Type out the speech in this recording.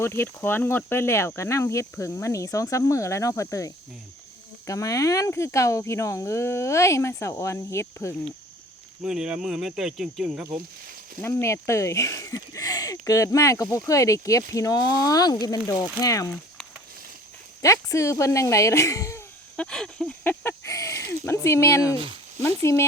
เฮ็ดขอนงดไปแล้วก็นำเฮ็ดผึ่งมาหนี2-3มื้อแล้วเนาะพ่อเตย แม่น กะมานคือเก่าพี่น้องเอ้ยมาเสาอ่อนเฮ็ดผึ่ง มื้อนี้ละมื้อแม่เต้ยจึ้งๆครับผม น้ำแม่เตย เกิดมาก็บ่เคยได้เก็บพี่น้องที่มันดอกงามจักซื้อเพิ่นจังไดล่ะ มันสิแม่น มันสิแม